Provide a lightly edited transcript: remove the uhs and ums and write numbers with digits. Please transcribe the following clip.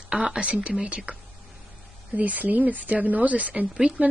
are asymptomatic. This limits diagnosis and treatment.